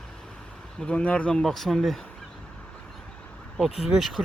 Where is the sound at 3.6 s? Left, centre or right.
Centre.